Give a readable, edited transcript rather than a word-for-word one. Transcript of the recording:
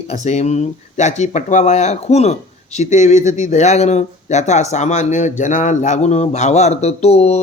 असे. त्याची पटवावया खून शीते वेचती दयाघन त्याचा सामान्य जना लागून. भावार्थ तो.